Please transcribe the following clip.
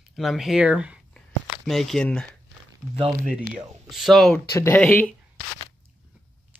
And I'm here making the video. So today,